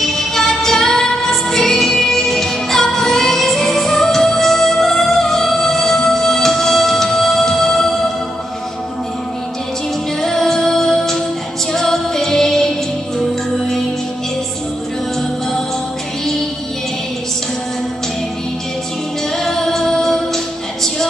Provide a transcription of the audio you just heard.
That darkness be the praises of the Lord. Mary, did you know that your baby boy is Lord of all creation? Mary, did you know that your